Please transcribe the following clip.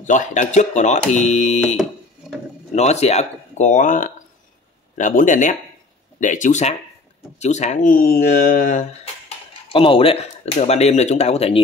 Rồi đằng trước của nó thì nó sẽ có là 4 đèn led để chiếu sáng có màu đấy, tức là ban đêm này chúng ta có thể nhìn.